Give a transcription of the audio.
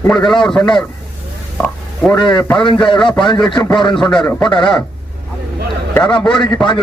உங்களுக்கு எல்லாம் அவர் சொன்னார், ஒரு 15,000 ரூபாய் 15 லட்சம் போறேன்னு சொன்னார். போட்டாரா? யாரா மோடிக்கு 15